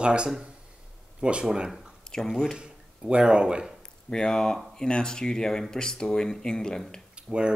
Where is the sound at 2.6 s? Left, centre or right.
Centre.